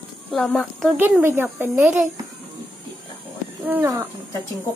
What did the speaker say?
Lamak tuh gin banyak banar. Nah. Cacingku.